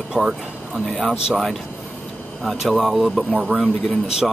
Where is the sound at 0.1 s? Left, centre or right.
Centre.